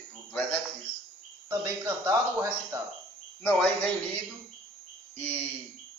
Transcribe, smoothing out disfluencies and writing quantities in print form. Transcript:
Do exercício. Também cantado ou recitado? Não, aí vem lido e.